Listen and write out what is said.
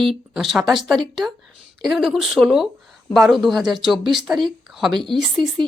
27 তারিখটা এখানে দেখুন 16/12/2024 তারিখ হবে ECC।